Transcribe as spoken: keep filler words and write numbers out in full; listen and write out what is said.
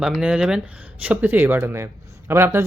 বামে নিয়ে যাবেন, সব কিছু এই বাটনে। আবার আপনার।